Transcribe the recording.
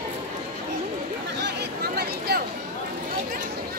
Muhammad Hijau.